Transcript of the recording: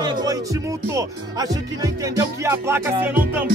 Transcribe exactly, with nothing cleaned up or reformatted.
Pegou e te multou. Acho que não entendeu que a placa cê não tampou.